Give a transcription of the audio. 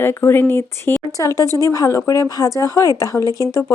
করে নিচ্ছি। চালটা যদি ভালো করে ভাজা হয় তাহলে কিন্তু।